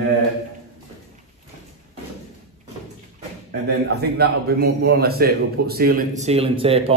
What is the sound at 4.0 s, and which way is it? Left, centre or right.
A man's voice, right.